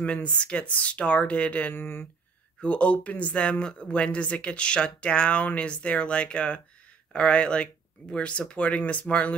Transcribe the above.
Get started and who opens them? When does it get shut down? Is there like a, all right, like we're supporting this Martin